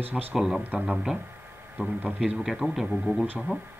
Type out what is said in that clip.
Search করলাম তার নামটা, তখন তার ফেসবুক অ্যাকাউন্ট এবং গুগল সহ।